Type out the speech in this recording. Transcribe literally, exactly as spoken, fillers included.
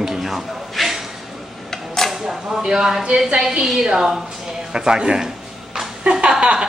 去吼。对啊，这早起彼落。较早起来。